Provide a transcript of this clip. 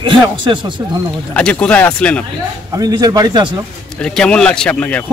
অশেষ অশেষ ধন্যবাদ জানাই। আজকে কোথায় আসলেন আপনি? আমি নিজের বাড়িতে আসলাম। আচ্ছা, কেমন লাগছে আপনাকে এখন?